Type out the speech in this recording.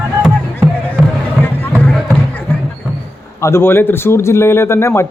അതുപോലെ തൃശ്ശൂർ ജില്ലയിലെ തന്നെ.